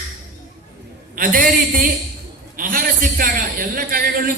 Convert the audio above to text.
ಅದೇ ರೀತಿ ಆಹಾರ ಸಿಕ್ಕಾಗ ಎಲ್ಲ ಕಾಗೆಗಳನ್ನು.